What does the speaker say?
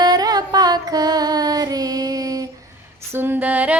पाखरे, सुंदर.